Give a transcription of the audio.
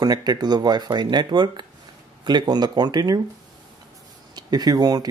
Connected to the Wi-Fi network. Click on the continue. If you want